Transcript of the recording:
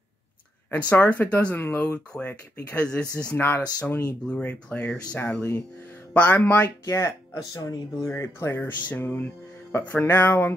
And sorry if it doesn't load quick, because this is not a Sony Blu-ray player, sadly. But I might get a Sony Blu-ray player soon. But for now, I'm